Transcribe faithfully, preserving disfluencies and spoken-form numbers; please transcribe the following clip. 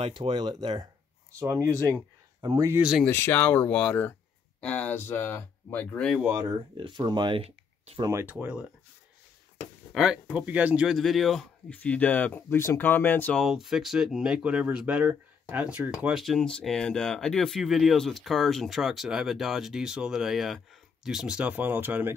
My toilet there. So I'm using, I'm reusing the shower water as uh, my gray water for my, for my toilet. All right, hope you guys enjoyed the video. If you'd uh, leave some comments, I'll fix it and make whatever's better, answer your questions. And uh, I do a few videos with cars and trucks, and I have a Dodge diesel that I uh, do some stuff on. I'll try to make